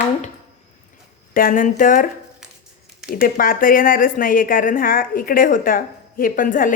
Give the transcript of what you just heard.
त्यानंतर इथे पा तर येणारच नाही आहे, कारण हा इकडे होता. हे पण झालं.